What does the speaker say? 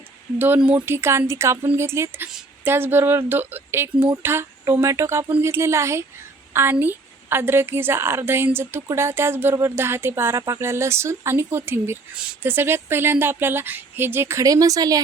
दोन मोठी कांदी कापून घेतलीत, त्याचबरोबर एक मोठा टोमॅटो कापून घेतलेला आहे आणि अद्रकीचा अर्धा इंच तुकडा, त्याचबरोबर 10 ते 12 पाकळ्या लसूण आणि कोथिंबीर. तर सगळ्यात पहिल्यांदा आपल्याला हे जे खडे मसाले आहेत.